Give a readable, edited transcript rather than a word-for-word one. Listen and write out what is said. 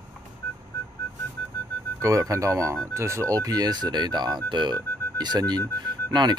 各位有看到吗？这是 OPS 雷达的声音。那你。